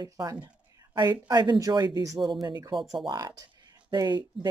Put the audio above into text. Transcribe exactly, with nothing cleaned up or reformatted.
Fun. I, I've enjoyed these little mini quilts a lot. They, they